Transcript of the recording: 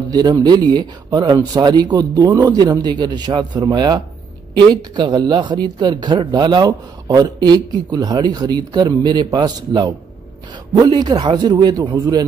दिरहम ले लिए और अंसारी को दोनों दिरहम देकर इरशाद फरमाया, एक का गल्ला खरीद कर घर डालाओ और एक की कुल्हाड़ी खरीद कर मेरे पास लाओ। वो लेकर हाजिर हुए तो हुजूर।